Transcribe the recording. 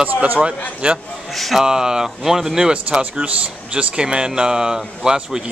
That's right. Yeah. One of the newest Tuskers just came in last week.